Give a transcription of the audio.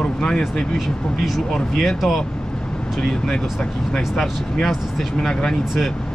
Porównanie znajduje się w pobliżu Orvieto, czyli jednego z takich najstarszych miast. Jesteśmy na granicy